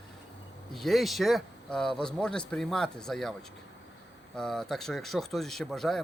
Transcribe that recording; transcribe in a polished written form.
Є ще можливість приймати заявочки. Так що, якщо хтось ще бажає,